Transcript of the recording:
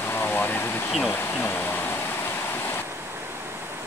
ああ、割れるでしょう。木の。